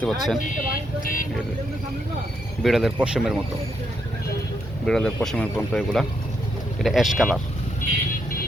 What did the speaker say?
দেখতে পাচ্ছেন বিড়ালের পশমের মতো, বিড়ালের পশমের মতো এগুলা। এটা অ্যাশ কালার।